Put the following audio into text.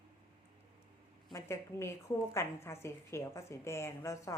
มันจะมีคู่กันค่ะสีเขียวกับสีแดงเราสอด